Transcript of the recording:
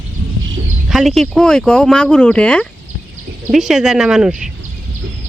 খালি কি কই কও মাগুর উঠে, হ্যাঁ বিশ্বাস যায় না মানুষ।